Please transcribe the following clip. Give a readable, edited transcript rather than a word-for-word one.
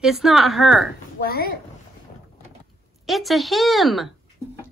It's not her. What? It's a him.